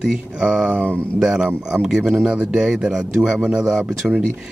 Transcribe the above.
That I'm given another day, that I do have another opportunity.